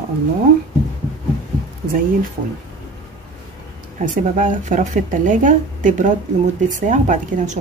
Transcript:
الله زي الفل. هنسيبها بقى في رف التلاجة تبرد لمدة ساعة، وبعد كده نشوف.